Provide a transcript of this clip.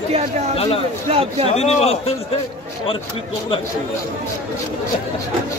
না না, সেদিনই বলছে যে পরে কম রাখছি।